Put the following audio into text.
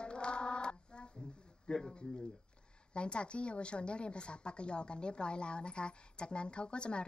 หลังจากที่เยาวชนได้เรียนภาษาปากยอกันเรียบร้อยแล้วนะคะ จากนั้นเขาก็จะมา